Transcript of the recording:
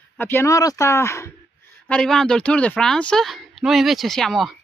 A Pianoro sta arrivando il Tour de France, noi invece siamo